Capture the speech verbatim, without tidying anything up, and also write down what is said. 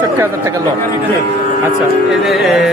পঁয়ষট্টি হাজার টাকা লট। আচ্ছা, এই যে।